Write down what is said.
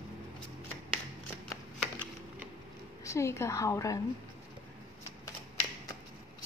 是一个好人。